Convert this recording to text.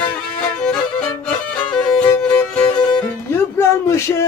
Yıpranmış.